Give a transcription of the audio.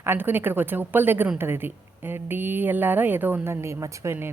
అందుకని ఇక్కడికి వచ్చాము. ఉప్పల్ దగ్గర ఉంటుంది ఇది. DLR ఏదో ఉందండి, మర్చిపోయాను నేను.